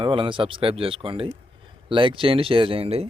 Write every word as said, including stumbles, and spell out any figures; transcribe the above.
వాళ్ళందరూ సబ్స్క్రైబ్ చేసుకోండి, లైక్ చేయండి, షేర్ చేయండి.